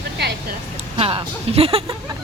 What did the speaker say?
पण कॅरेक्टर असतात. हां.